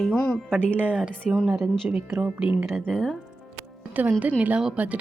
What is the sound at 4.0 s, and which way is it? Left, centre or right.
Speech, right.